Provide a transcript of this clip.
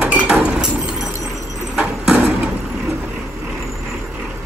(no speech)